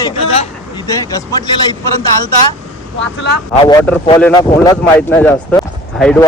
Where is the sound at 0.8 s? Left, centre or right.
Centre.